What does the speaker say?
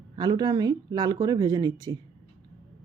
আলুটা আমি লাল করে ভেজে নিচ্ছি।